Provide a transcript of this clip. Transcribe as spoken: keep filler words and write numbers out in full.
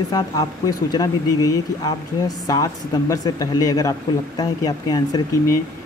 के साथ आपको ये सूचना भी दी गई है कि आप जो है सात सितंबर से पहले अगर आपको लगता है कि आपके आंसर की में।